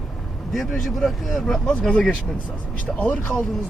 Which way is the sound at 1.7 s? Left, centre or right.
Left.